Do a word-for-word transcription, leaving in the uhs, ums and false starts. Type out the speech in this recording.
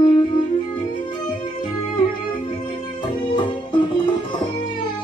(no speech)